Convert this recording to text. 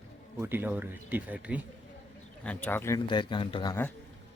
ஊட்டியில் ஒரு tea factory and சாக்லேட்டும் தயாரிக்காங்கன்ட்டு இருக்காங்க.